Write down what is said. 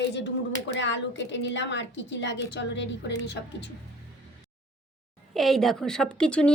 এই যে ডুমু ডুমু করে আলু কেটে নিলাম, আর কি কি লাগে চলো রেডি করে নিই সব কিছু। এই দেখো সব কিছু নিয়ে।